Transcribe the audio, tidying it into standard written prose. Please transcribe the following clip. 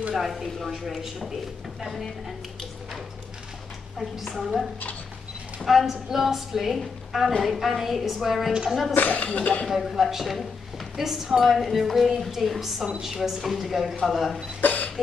What I think lingerie should be, feminine and sophisticated. Thank you, Desana. And lastly, Annie is wearing another set from the Deco collection, this time in a really deep, sumptuous indigo colour.